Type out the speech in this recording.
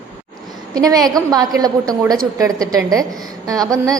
പിന്നെ വേഗം ബാക്കിയുള്ള പുട്ടും കൂടെ ചുട്ടെടുത്തിട്ടുണ്ട്. അപ്പം ഇന്ന്